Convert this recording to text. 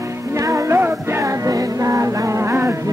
Μυαλό πια δεν αλλάζει.